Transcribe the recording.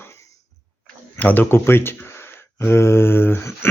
А докупить.